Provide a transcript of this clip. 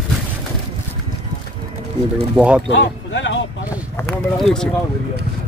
ये देखो बहुत बढ़िया। एक सेकंड।